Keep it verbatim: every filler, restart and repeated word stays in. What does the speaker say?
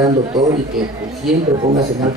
Gran doctor y que siempre pongas en alto.